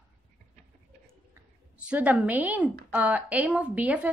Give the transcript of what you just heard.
So the main aim of BFS